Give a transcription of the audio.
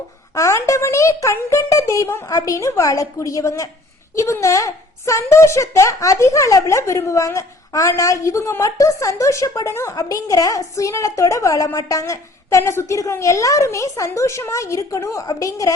ஆண்டவனே கண்கண்ட தெய்வம் அப்படின்னு வாழக்கூடியவங்க. இவங்க சந்தோஷத்தை அதிக அளவுல விரும்புவாங்க. ஆனா இவங்க மட்டும் சந்தோஷப்படணும் அப்படிங்கிற சுயநலத்தோட வாழ மாட்டாங்க. தன்னை சுத்தி இருக்கிறவங்க எல்லாருமே சந்தோஷமா இருக்கணும் அப்படிங்கிற